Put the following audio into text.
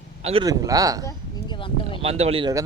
அங்கிட்டு இருக்குங்களா? நீங்கள் வந்த வழியில் இருக்கு.